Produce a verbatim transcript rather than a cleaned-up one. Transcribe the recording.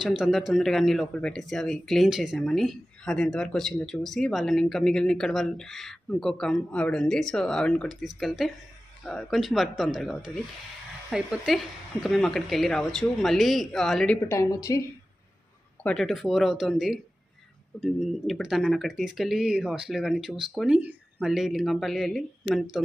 కొంచెం తొందర తొందరగా అన్ని లోపల పెట్టేసి అవి క్లీన్ చేసామని అది ఎంతవరకు వచ్చిందో చూసి వాళ్ళని ఇంకా మిగిలిన ఇక్కడ వాళ్ళు ఇంకొక ఆవిడ ఉంది, సో ఆవిడని కూడా తీసుకెళ్తే కొంచెం వర్క్ తొందరగా అవుతుంది. అయిపోతే ఇంకా మేము అక్కడికి వెళ్ళి రావచ్చు. మళ్ళీ ఆల్రెడీ ఇప్పుడు టైం వచ్చి quarter to four అవుతుంది. ఇప్పుడు తనని అక్కడ తీసుకెళ్ళి హాస్టల్ ఇవన్నీ చూసుకొని మళ్ళీ లింగంపల్లి వెళ్ళి మనం.